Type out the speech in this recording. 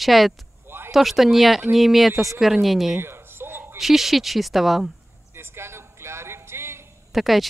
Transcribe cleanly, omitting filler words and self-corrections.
То, что не имеет осквернений. Чище чистого. Такая